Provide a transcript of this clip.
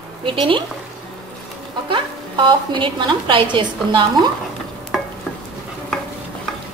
వీటిని ఒక half minute మనం ఫ్రై చేసుకుందాము.